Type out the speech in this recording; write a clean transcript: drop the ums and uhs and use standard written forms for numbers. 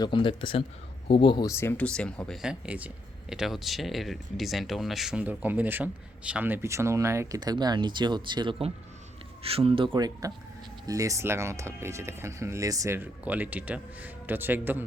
যেরকম দেখতেছেন হুবহু same to same হবে। হ্যাঁ, এই যে এটা হচ্ছে এর ডিজাইনটা, ওনার সুন্দর কম্বিনেশন, সামনে পিছনে ওনার কি থাকবে, আর নিচে হচ্ছে এরকম সুন্দর করে একটা লেস লাগানো থাকবে। এই যে দেখেন লেসের কোয়ালিটিটা, এটা হচ্ছে একদম।